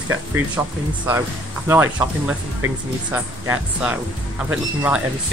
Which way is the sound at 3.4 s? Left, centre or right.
Centre.